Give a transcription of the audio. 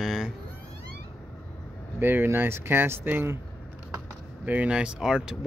Very nice casting, very nice art.